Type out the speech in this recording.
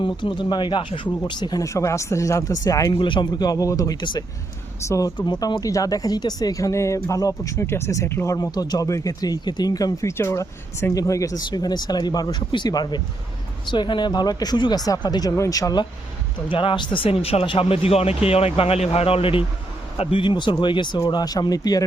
নতুন নতুন বাঙালিরা আসা শুরু করছে এখানে, সবাই আস্তে আস্তে জানতেছে, আইনগুলো সম্পর্কে অবগত হইতেছে। সো তো মোটামুটি যা দেখা যাইতেছে, এখানে ভালো অপরচুনিটি আছে সেটেল হওয়ার মতো জবের ক্ষেত্রে, এই ক্ষেত্রে ইনকাম ফিউচার ওরা সেনজেন হয়ে গেছে, সো এখানে স্যালারি বাড়বে, সব কিছুই বাড়বে। সো এখানে ভালো একটা সুযোগ আছে আপনাদের জন্য ইনশাল্লাহ। তো যারা আসতেছেন ইনশাল্লাহ সামনের দিকে অনেকেই, অনেক বাঙালি ভাইরা অলরেডি আর 2-3 বছর হয়ে গেছে, ওরা সামনে পিআরের।